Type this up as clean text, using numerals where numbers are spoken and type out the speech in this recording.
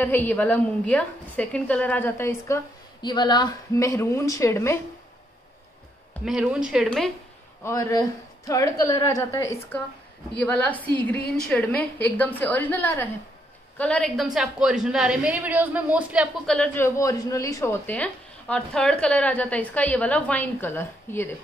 है ये वाला मूंगिया। सेकंड कलर आ जाता है इसका ये वाला मेहरून शेड में, मेहरून शेड में। और थर्ड कलर आ जाता है इसका ये वाला सी ग्रीन शेड में। एकदम से ओरिजिनल आ रहा है कलर, एकदम से आपको ओरिजिनल आ रहे हैं। मेरे वीडियोस में मोस्टली आपको कलर जो है वो ओरिजिनली शो होते हैं। और थर्ड कलर आ जाता है इसका ये वाला वाइन कलर, ये देखो।